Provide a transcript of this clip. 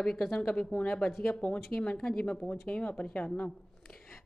भी कज़न का भी फ़ोन है, बाजी आप पहुँच गई? मैंने कहा जी मैं पहुँच गई हूँ, आप परेशान ना हो।